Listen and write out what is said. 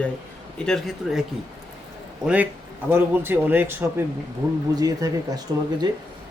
যায়। এটার ক্ষেত্রে একই। অনেক, আবারও বলছি, অনেক শপে ভুল বুঝিয়ে থাকে কাস্টমারকে যে।